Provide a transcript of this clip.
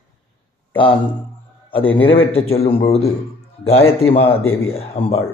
தான் அதை நிறைவேற்றச் சொல்லும் பொழுது காயத்ரி மகாதேவி அம்பாள்.